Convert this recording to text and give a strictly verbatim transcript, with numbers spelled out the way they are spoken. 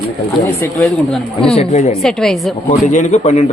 అన్ని set wise ఉంటుంది అనమాట. అన్ని సెట్ వైజ్ అండి. Set wise. ఒక్కో డిజైన్ కి పన్నెండు.